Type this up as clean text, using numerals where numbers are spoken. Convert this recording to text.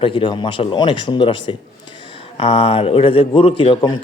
কীরকম, মাশাআল্লাহ অনেক সুন্দর আসছে। আর ওইটা যে গরু কীরকম।